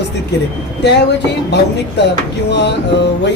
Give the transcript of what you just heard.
उपस्थित केले. त्याऐवजी भावनिकता किंवा.